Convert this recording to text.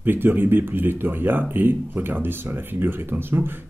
Vecteur IB plus vecteur IA, et regardez sur la figure qui est en dessous,